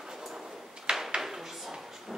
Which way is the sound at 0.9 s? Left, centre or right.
Centre.